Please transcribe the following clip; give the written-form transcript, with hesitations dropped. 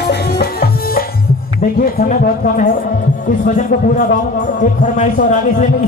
देखिए समय बहुत कम है, इस भजन को पूरा गाऊं, एक फरमाइश और आगे, इसलिए मैं।